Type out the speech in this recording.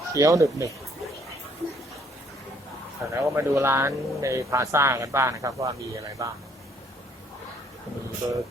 เคี้ยวหนึบหนึบ แล้วก็มาดูร้านในพลาซ่ากันบ้างนะครับ ว่ามีอะไรบ้าง มีเบอร์